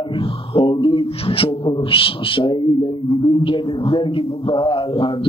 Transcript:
Ordu çok sayı ileri gidince dediler ki bu daha artık.